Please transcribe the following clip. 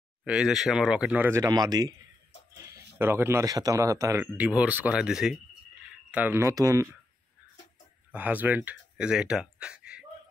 এই যে সে আমার রকেট নরের যেটা মাদি, রকেট নরের সাথে আমরা তার ডিভোর্স করাই দিছি। তার নতুন হাজব্যান্ড এই যে এটা।